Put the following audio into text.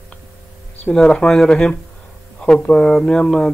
بسم الله الرحمن الرحیم. خب، میام.